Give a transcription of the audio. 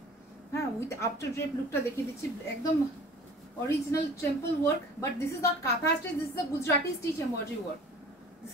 হ্যাঁ, with after drape লুকটা দেখিয়ে দিচ্ছি, একদম original temple work, but this is not kantha stitch, this is a Gujarati stitch embroidery work.